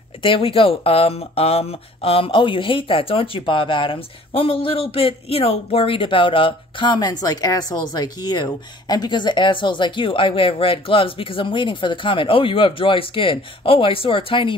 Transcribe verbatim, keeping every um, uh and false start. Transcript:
There we go. Um, um, um, oh, you hate that, don't you, Bob Adams? Well, I'm a little bit, you know, worried about uh, comments like assholes like you. And because of assholes like you, I wear red gloves because I'm waiting for the comment. Oh, you have dry skin. Oh, I saw a tiny